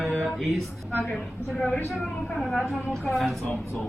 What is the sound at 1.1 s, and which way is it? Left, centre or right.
Speech, centre.